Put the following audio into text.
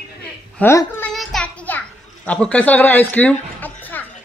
हाँ? आपको कैसा लग रहा है आइसक्रीम? अच्छा।